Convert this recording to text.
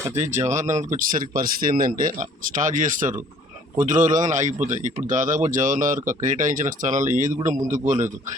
అయితే జవహర్ నగర్కి వచ్చేసరికి పరిస్థితి ఏంటంటే స్టార్ట్ చేస్తారు, కొద్ది రోజులుగానే ఆగిపోతాయి. ఇప్పుడు దాదాపు జవహర్ నగర్కి కేటాయించిన స్థలాలు ఏది కూడా ముందుకు పోలేదు.